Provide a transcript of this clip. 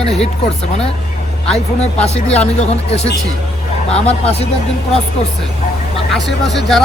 Hit করছে, মানে আইফোনের পাশে দিয়ে আমি যখন এসেছি বা আমার পাশে দিয়ে একজন ক্রস করছে বা আশেপাশে যারা।